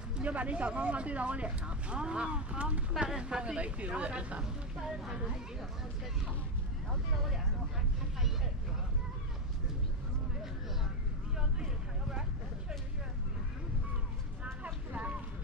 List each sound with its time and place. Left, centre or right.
0.2 s speech: right
11.3 s vehicle: centre
14.4 s vehicle: right